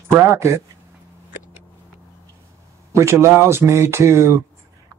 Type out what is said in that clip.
bracket, which allows me to